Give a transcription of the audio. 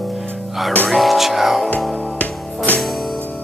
I reach out.